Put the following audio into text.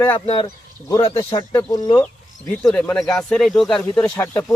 আপনার গোড়াতে সারটা পড়লো, ভিতরে মানে গাছের এই ডোকার ভিতরে সারটা।